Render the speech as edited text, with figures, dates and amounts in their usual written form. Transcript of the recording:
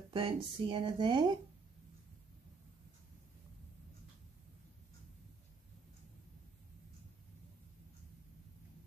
Burnt sienna there.